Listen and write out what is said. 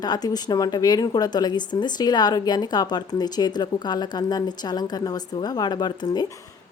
అతి ఉష్ణం అంటే వేడిని కూడా తొలగిస్తుంది. స్త్రీల ఆరోగ్యాన్ని కాపాడుతుంది. చేతులకు కాళ్ళకు అందాన్ని ఇచ్చే అలంకరణ వస్తువుగా వాడబడుతుంది.